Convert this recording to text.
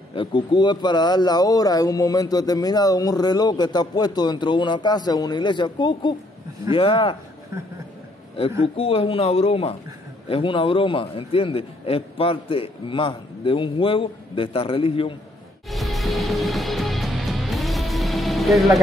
El cucú es para dar la hora en un momento determinado, un reloj que está puesto dentro de una casa, en una iglesia. Cucú, ya. El cucú es una broma, ¿entiendes? Es parte más de un juego de esta religión. ¿Qué es la